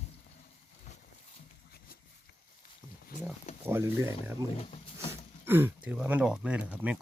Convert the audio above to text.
พอเรื่อยๆ นะครับ มื้อนี้ ถือว่ามันออกเลยแหละครับ แมง